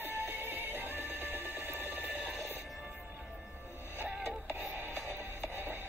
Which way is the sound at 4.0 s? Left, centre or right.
Right.